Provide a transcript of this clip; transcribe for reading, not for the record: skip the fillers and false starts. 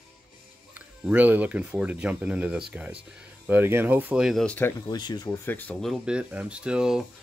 Really looking forward to jumping into this, guys. But again, hopefully those technical issues were fixed a little bit. I'm still